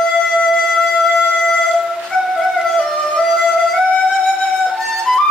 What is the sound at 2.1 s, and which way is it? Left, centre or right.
Music, centre.